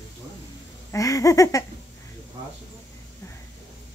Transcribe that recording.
Is it possible?